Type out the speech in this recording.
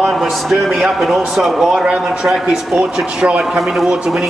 Was Stir Me Up, and also wide around the track is Orchard Stride coming towards the winning.